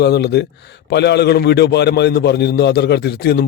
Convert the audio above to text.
എന്നുള്ളത്. പല ആളുകളും വീഡിയോ ഉപകാരമായി എന്ന് പറഞ്ഞിരുന്നു, ആധാർ കാർഡ് തിരുത്തിയെന്നും.